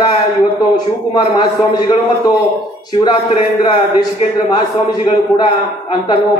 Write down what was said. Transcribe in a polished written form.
ಇವತ್ತು ಶಿವಕುಮಾರ್ ಮಹಾಸ್ವಾಮೀಜಿಗಳು ಮತ್ತು ಶಿವರಾತ್ರೇಂದ್ರ ದೇಶಿಕೇಂದ್ರ ಮಹಾಸ್ವಾಮೀಜಿಗಳು ಕೂಡ ಅಂತ.